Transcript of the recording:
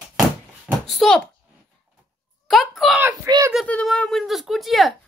Стоп! Какого фига ты на моем индоскуте?